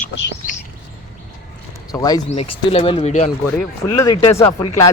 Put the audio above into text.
So guys, next level video అనుకోరి, full తిట్టేసా, full class.